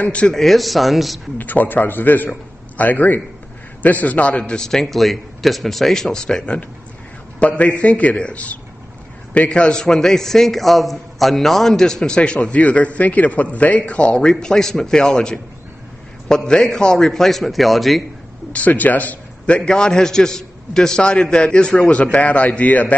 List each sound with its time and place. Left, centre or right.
0.3 s speech: centre
1.4 s a man's voice: left
4.6 s a man's voice: centre
18.5 s a man's voice: left